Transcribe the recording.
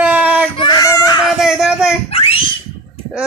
Dati, dati.